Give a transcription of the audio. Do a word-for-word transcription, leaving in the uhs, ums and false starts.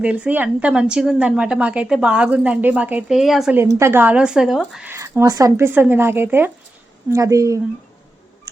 తెలిసి అంత మంచిగా ఉందన్నమాట. మాకైతే బాగుందండి. మాకైతే అసలు ఎంత గాలి వస్తుందో మస్తు అనిపిస్తుంది నాకైతే అది.